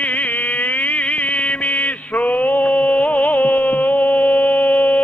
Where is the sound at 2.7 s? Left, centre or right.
Left.